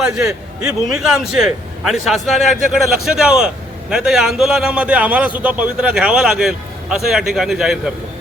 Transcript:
पाहिजे, ही भूमिका आमची आहे आणि शासनाने याच्याकडे लक्ष द्यावं, नाही तर या आंदोलनामध्ये आम्हाला सुद्धा पवित्रा घ्यावा लागेल असं या ठिकाणी जाहीर करतो.